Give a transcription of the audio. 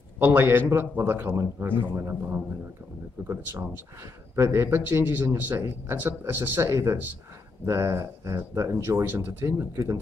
Unlike Edinburgh, where they're coming, apparently they're coming. We've got the trams. But big changes in your city. It's a city that enjoys entertainment, good.